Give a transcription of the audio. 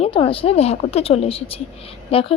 তোমার সাথে দেখা করতে চলে এসেছি। দেখো।